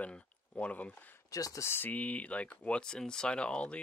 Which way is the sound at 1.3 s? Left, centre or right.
Left.